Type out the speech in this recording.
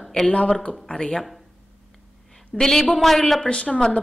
എല്ലാവർക്കും അറിയാം. ദിലീപുമായുള്ള പ്രശ്നം വന്ന.